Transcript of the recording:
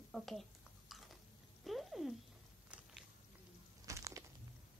Okay.